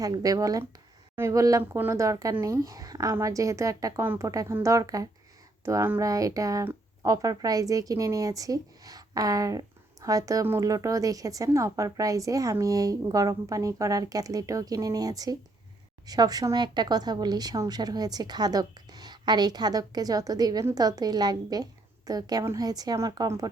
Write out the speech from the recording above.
থাকবে বলেন? আমি বললাম কোনো দরকার নেই, আমার যেহেতু একটা কমফোর্ট এখন দরকার, তো আমরা এটা অফার প্রাইজে কিনে নিয়েছি। আর হয়তো মূল্যটাও দেখেছেন, অফার প্রাইজে আমি এই গরম পানি করার ক্যাতলিটাও কিনে নিয়েছি। সবসময় একটা কথা বলি, সংসার হয়েছে খাদক, আর এই খাদককে যত দিবেন ততই লাগবে। তো কেমন হয়েছে আমার কমফোর্ট?